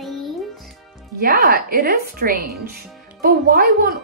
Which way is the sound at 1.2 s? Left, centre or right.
Right.